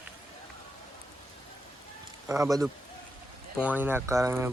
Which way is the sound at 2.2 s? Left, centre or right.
Centre.